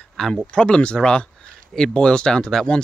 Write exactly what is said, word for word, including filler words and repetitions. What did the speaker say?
and what problems there are, it boils down to that one.